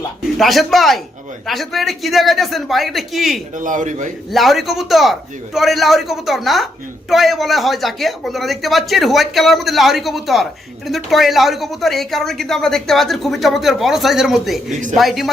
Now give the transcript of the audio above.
রাশেদ ভাই, হ্যাঁ ভাই। রাশেদ ভাই, এটা কি দেখাইতেছেন ভাই? এটা কি? এটা লাহোরি ভাই। লাহোরি কবুতর। জি ভাই। টরে লাহোরি কবুতর না, টয়ে বলা হয় যাকে। বন্ধুরা দেখতে পাচ্ছেন হোয়াইট কালারের মধ্যে লাহোরি কবুতর, এটা কিন্তু টয়ে লাহোরি কবুতর। এই কারণে কিন্তু আমরা দেখতে পাচ্ছি খুবই চমৎকার বড় সাইজের মধ্যে। Big size. ভাই, ডিম।